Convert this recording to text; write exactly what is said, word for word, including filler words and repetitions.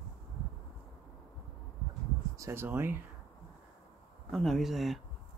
Says I. Oh no, he's there.